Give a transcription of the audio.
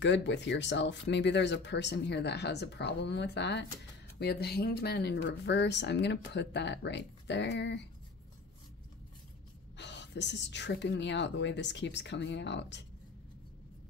Good with yourself. Maybe there's a person here that has a problem with that. We have the Hanged Man in reverse. I'm going to put that right there. Oh, this is tripping me out the way this keeps coming out.